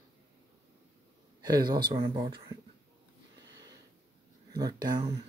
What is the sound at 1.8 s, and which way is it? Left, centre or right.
Speech, centre.